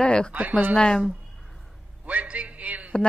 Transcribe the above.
Как мы знаем,